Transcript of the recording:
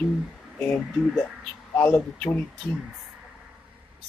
And do that. I love the 20 teens.